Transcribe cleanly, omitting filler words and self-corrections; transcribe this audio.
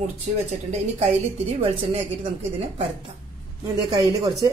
മുറിച്ച് വെച്ചിട്ടുണ്ട്. ഇനി കയ്യിൽ ഇത്തിരി വെളിച്ചെണ്ണ ആക്കിയിട്ട് നമുക്ക് ഇതിനെ പരത്താം. ഞാൻ കയ്യിൽ കുറച്ച്